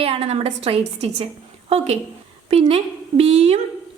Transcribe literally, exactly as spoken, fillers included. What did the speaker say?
ആണ് നമ്മുടെ straight stitch. Okay, പിന്നെ ബിയും.